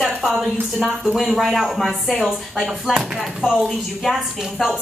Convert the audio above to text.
Stepfather used to knock the wind right out of my sails like a flat back fall leaves you gasping. Felt.